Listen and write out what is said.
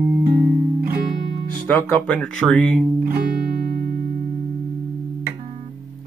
Stuck up in a tree.